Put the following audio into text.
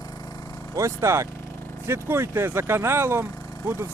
Ось так. Слідкуйте за каналом, буду.